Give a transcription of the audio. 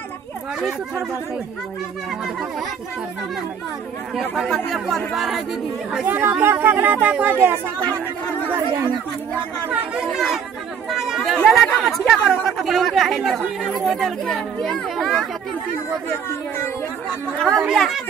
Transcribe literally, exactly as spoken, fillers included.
बड़ी सुथर बुतरू है। देखो कते पदगर है दीदी। ये लगा मछिया पर ओकर कपड़ा के है। तीन तीन गो बेटी है।